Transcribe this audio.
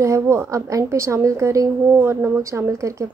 जो है वो अब एंड पे शामिल कर रही हूँ और नमक शामिल करके।